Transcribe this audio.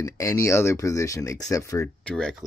In any other position except for directly.